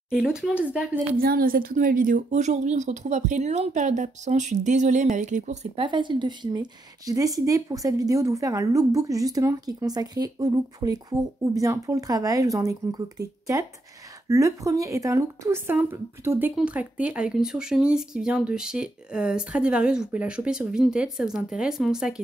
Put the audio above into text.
Hello tout le monde, j'espère que vous allez bien, bienvenue dans cette toute nouvelle vidéo. Aujourd'hui on se retrouve après une longue période d'absence, je suis désolée mais avec les cours c'est pas facile de filmer. J'ai décidé pour cette vidéo de vous faire un lookbook justement qui est consacré au look pour les cours ou bien pour le travail. Je vous en ai concocté 4. Le premier est un look tout simple, plutôt décontracté, avec une surchemise qui vient de chez Stradivarius. Vous pouvez la choper sur Vinted si ça vous intéresse. Mon sac est